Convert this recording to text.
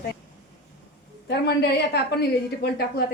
तर मंडळी, आता आपण व्हेजिटेबल टाकू आता.